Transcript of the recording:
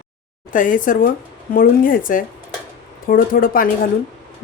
आता हे सर्व मळून घ्यायचं आहे, थोडं थोडं पाणी घालून.